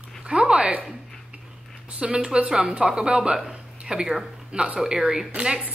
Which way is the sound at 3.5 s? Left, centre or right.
Centre.